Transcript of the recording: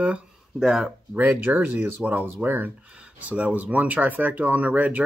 That red jersey is what I was wearing. So that was one trifecta on the red jersey.